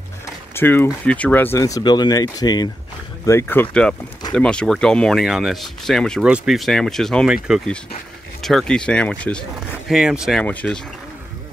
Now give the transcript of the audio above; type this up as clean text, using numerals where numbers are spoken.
Two future residents of Building 18. They cooked up. They must have worked all morning on this. Sandwiches, roast beef sandwiches, homemade cookies, turkey sandwiches, ham sandwiches.